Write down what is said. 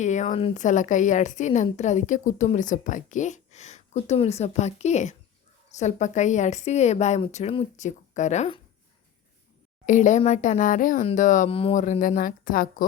ಒಂದು ಸಲ ಕೈ ಆಡಿಸಿ ನಂತರ ಅದಕ್ಕೆ ಕೊತ್ತಂಬರಿ ಸೊಪ್ಪು ಹಾಕಿ, ಕೊತ್ತಂಬರಿ ಸೊಪ್ಪು ಹಾಕಿ ಸ್ವಲ್ಪ ಕೈ ಆಡಿಸಿ ಬಾಯಿ ಮುಚ್ಚಳ ಮುಚ್ಚಿ ಕುಕ್ಕರ್. ಎಳೆ ಮಟನಾರೆ ಒಂದು 3ರಿಂದ 4 ಸಾಕು.